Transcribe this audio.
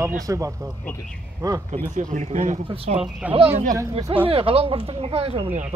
Abu se ba to. Okay. Ha. Kami siap. Kalau kan kan makan.